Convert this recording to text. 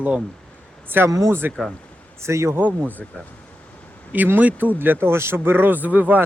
Ця музика — це його музика. І ми тут для того, щоб розвивати.